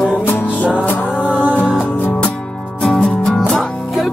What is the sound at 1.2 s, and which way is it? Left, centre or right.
Music, right.